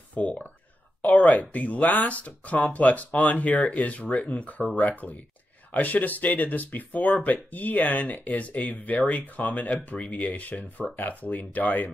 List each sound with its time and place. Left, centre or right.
0.1 s speech: left